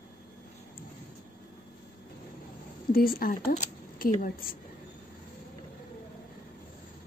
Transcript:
These are the keywords.